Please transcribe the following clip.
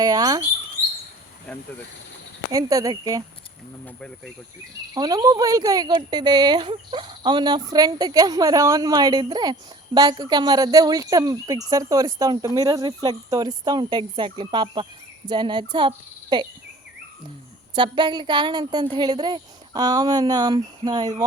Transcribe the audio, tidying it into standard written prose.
ಎಂತದಕ್ಕೆ? ಎಂತದಕ್ಕೆ? ನನ್ನ ಮೊಬೈಲ್ ಕೈ ಕೊಟ್ಟಿದ್ದೆ. ಅವನ ಮೊಬೈಲ್ ಕೈ ಕೊಟ್ಟಿದೆ. ಅವನ front camera on ಮಾಡಿದರೆ ಬ್ಯಾಕ್ ಕ್ಯಾಮರದ್ದೇ ಉಲ್ಟ ಪಿಕ್ಚರ್ ತೋರಿಸ್ತಾ ಉಂಟು, ಮಿರರ್ ರಿಫ್ಲೆಕ್ಟ್ ತೋರಿಸ್ತಾ ಉಂಟು ಎಕ್ಸಾಕ್ಟ್ಲಿ. ಪಾಪ ಜನ ಚಪ್ಪೆ ಚಪ್ಪೆ ಆಗ್ಲಿಕ್ಕೆ ಕಾರಣ ಎಂತ ಅಂತ ಹೇಳಿದರೆ ಅವನ.